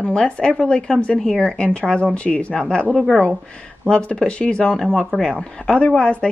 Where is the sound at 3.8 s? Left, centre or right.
Centre.